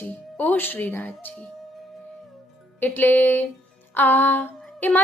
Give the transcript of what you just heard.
ઓ શ્રીનાથજી. એટલે આ એ.